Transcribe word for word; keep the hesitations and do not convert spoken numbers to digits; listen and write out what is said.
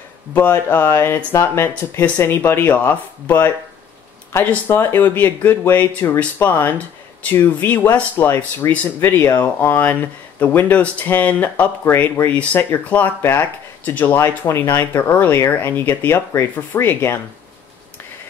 But, uh, and it's not meant to piss anybody off, but I just thought it would be a good way to respond to V Westlife's recent video on the Windows ten upgrade where you set your clock back to July twenty-ninth or earlier and you get the upgrade for free again.